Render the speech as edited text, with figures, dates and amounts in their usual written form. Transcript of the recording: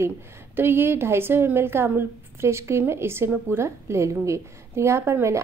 तो ये 250 ml का अमूल फ्रेश क्रीम है, इससे मैं पूरा ले लूँगी। तो यहाँ पर मैंने